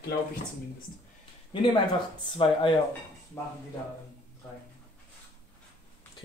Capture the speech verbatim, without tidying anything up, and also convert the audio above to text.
Glaube ich zumindest. Wir nehmen einfach zwei Eier und machen die da rein.